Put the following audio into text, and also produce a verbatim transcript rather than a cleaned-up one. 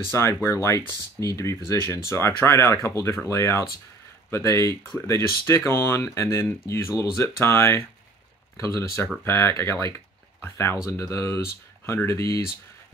Decide where lights need to be positioned. So I've tried out a couple different layouts, but they, they just stick on and then use a little zip tie. Comes in a separate pack. I got like a thousand of those, hundred of these.